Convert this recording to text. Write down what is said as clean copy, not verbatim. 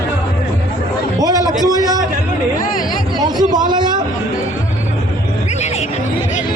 Boya Lakshmaiah, Pulse Balayya.